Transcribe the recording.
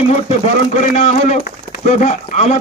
মুহূর্তে বরণ করে নেওয়া হলো। আমাদের।